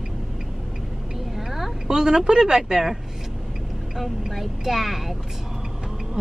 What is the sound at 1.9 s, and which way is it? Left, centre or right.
Speech, right.